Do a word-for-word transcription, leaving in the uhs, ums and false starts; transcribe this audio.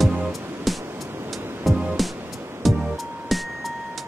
(no speech)